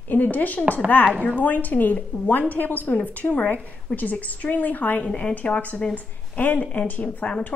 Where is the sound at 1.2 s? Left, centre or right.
Left.